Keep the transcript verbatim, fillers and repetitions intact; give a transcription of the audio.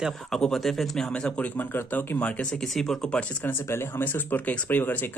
आपको पता है फ्रेंड्स, मैं हमेशा आपको रिकमेंड करता हूँ कि मार्केट से किसी प्रोडक्ट को परचेस करने से पहले हमेशा उस प्रोडक्ट का एक्सपायरी वगैरह चेक।